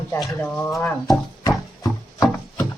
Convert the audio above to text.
จ้าพี่น้อง